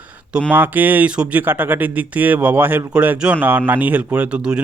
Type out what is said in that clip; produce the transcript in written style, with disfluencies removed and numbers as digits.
তো মাকে এই সবজি কাটাকাটির দিক থেকে বাবা হেল্প করে একজন, আর নানি হেল্প করে, তো দুজন।